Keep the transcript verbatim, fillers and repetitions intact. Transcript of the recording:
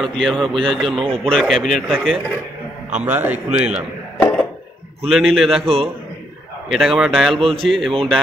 ক্লিয়ারভাবে বোঝার জন্য ওপরের ক্যাবিনেটটাকে আমরা এই খুলে নিলাম। খুলে নিলে দেখো, এটাকে আমরা ডায়াল বলছি এবং ডায়াল।